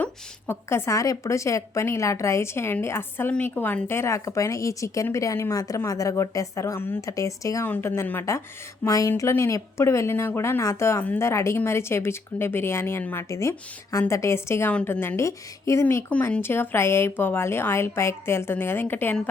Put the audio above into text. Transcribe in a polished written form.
ఒక్కసారి ఎప్పుడూ చేయకపోయినా ఇలా ట్రై చేయండి. అస్సలు మీకు వంటే రాకపోయినా ఈ చికెన్ బిర్యానీ మాత్రం అదరగొట్టేస్తారు, అంత టేస్టీగా ఉంటుందన్నమాట. మా ఇంట్లో నేను ఎప్పుడు వెళ్ళినా కూడా నాతో అందరు అడిగి మరీ చేయించుకుంటే బిర్యానీ అనమాట ఇది. అంత టేస్టీగా ఉంటుందండి. ఇది మీకు మంచిగా ఫ్రై అయిపోవాలి. ఆయిల్ పైకి తేలుతుంది కదా, ఇంకా 10.